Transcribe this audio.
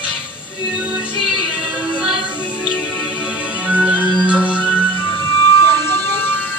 Beauty and the Beast.